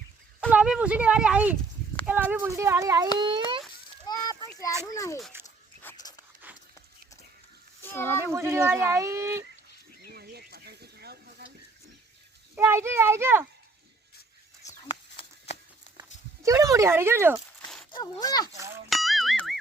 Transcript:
લાંબી પૂંછડી વાળી આવી, એ લાંબી પૂંછડી વાળી આવી. પણ શાડું નહીં. લાંબી પૂંછડી વાળી આવી. એ આઈ જો, આઈ જો. કેવડી મોટી હારી જોજો. એ હોલા.